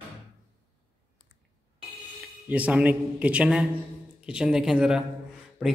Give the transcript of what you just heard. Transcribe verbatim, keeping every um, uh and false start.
ये सामने किचन है, किचन देखें ज़रा, बड़ी।